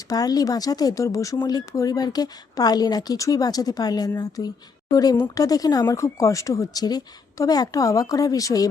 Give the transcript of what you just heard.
পারলি বাঁচাতে তোর বসু মল্লিক পরিবারকে? পারলি না, কিছুই বাঁচাতে পারলি না তুই। তোর এই মুখটা দেখে না আমার খুব কষ্ট হচ্ছে রে। তবে একটা অবাক করার বিষয়।